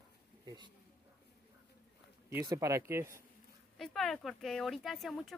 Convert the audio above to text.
¿Y este para qué es? Es para porque ahorita hace mucho.